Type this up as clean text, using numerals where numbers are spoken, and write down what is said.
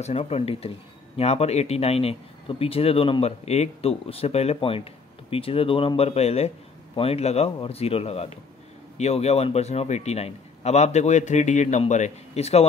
Of 23, यहाँ पर 89 है तो पीछे से दो नंबर, 1 2, उससे पहले पॉइंट, तो पीछे से दो नंबर पहले पॉइंट लगाओ और 0 लगा दो। ये हो गया 1% ऑफ 89। अब आप देखो ये 3 डिजिट नंबर है, इसका।